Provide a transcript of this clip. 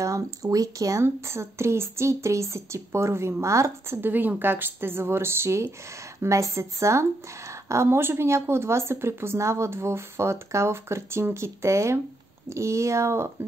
уикенд, 30 и 31 март. Да видим как ще завърши месеца. Може би някои от вас се припознават в картинките и